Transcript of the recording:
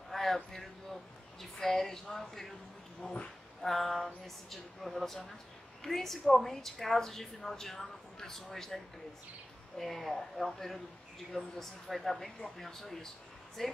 O período de férias não é um período muito bom nesse sentido para o relacionamento, principalmente casos de final de ano com pessoas da empresa. É um período, digamos assim, que vai estar bem propenso a isso. Sem